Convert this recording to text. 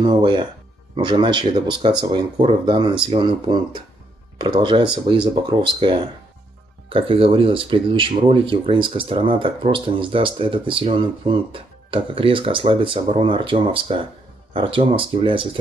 Новое. Уже начали допускаться военкоры в данный населенный пункт. Продолжаются бои за Покровское. Как и говорилось в предыдущем ролике, украинская сторона так просто не сдаст этот населенный пункт, так как резко ослабится оборона Артемовска. Артемовск является